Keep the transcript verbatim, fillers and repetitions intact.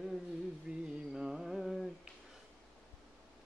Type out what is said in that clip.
قلبي معاك.